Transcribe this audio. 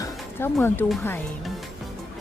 เจ้าเมืองจูไห่